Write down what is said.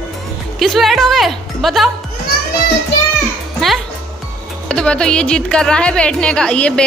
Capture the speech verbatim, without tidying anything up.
किस पे बैठोगे बताओ? हैं तो बताओ, ये जिद कर रहा है बैठने का। ये।